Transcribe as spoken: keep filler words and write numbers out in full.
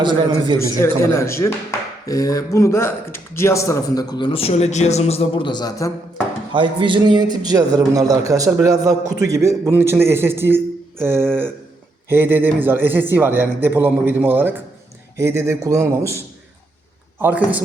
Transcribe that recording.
Vermemiz gerekiyor çünkü Evet, kameraya. Enerji. Ee, bunu da cihaz tarafında kullanıyoruz. Şöyle cihazımız da burada zaten. Hikvision'ın yeni tip cihazları bunlar da arkadaşlar. Biraz daha kutu gibi. Bunun içinde S S D, e, H D D'miz var. S S D var yani depolama birimi olarak. H D D kullanılmamış. Arka kısmı.